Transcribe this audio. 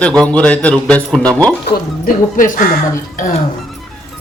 గోంగూర అయితే రుబ్బేసుకున్నాము. కొద్దిగా ఉప్పు వేసుకుందాం మళ్ళీ.